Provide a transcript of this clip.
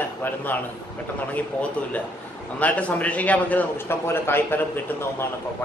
വരുന്നതാണ്, പെട്ടെന്ന് ഉണങ്ങി പോകത്തുമില്ല. നന്നായിട്ട് സംരക്ഷിക്കാമെങ്കിൽ നമുക്ക് ഇഷ്ടം പോലെ കായ്ഫലം കിട്ടുന്ന ഒന്നാണ് പപ്പായ.